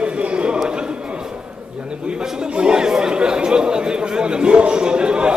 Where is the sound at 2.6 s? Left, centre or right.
Centre.